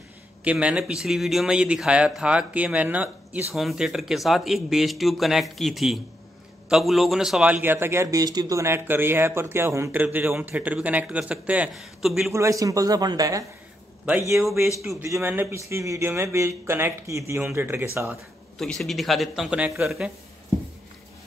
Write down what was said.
कि मैंने पिछली वीडियो में ये दिखाया था कि मैंने इस होम थिएटर के साथ एक base tube connect की थी। तब उन लोगों ने सवाल किया था कि यार बेस ट्यूब तो कनेक्ट कर रही है, पर क्या होम थिएटर भी कनेक्ट कर सकते हैं? तो बिल्कुल भाई सिंपल सा फंडा है भाई, ये वो बेस ट्यूब थी जो मैंने पिछली वीडियो में बेस कनेक्ट की थी होम थिएटर के साथ। तो इसे भी दिखा देता हूँ कनेक्ट करके।